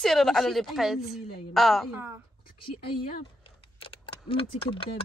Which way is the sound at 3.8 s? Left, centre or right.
Centre.